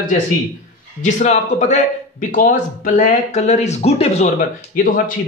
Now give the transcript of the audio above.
जैसी, जिस तरह आपको पता है because black colour is good absorber, ये तो हर चीज।